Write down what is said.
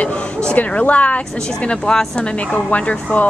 She's going to relax and she's going to blossom and make a wonderful